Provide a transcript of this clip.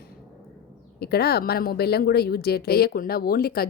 ఇక్కడ మనము బెల్లం కూడా యూజ్ చేయకుండా ఓన్లీ.